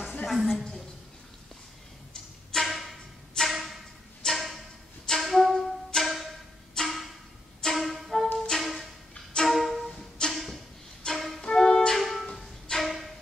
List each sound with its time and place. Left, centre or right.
0.3 s a woman's voice: centre
2.5 s music: centre
4.3 s a sound: centre
5.0 s music: centre
6.7 s a sound: centre
7.6 s music: centre
9.1 s music: centre
9.5 s music: centre
10.3 s a sound: centre
11.1 s music: centre
11.5 s music: centre
11.9 s music: centre